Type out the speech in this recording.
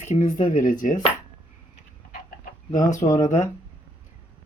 Diskimizde vereceğiz. Daha sonra da.